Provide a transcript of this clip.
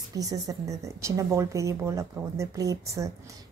Pieces இருந்தது. சின்ன பவுல், பெரிய பவுல், அப்புறம் வந்து பிளேட்ஸு.